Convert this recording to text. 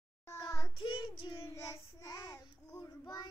Qatil gülləsinə qurban.